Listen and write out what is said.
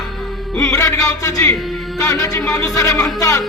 उमरट गावचं जी तानाजी मालुसरे म्हणतात.